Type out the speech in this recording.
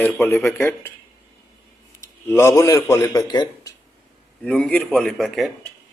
এর পলি প্যাকেট, লবণের পলি প্যাকেট, লুঙ্গির পলি প্যাকেট।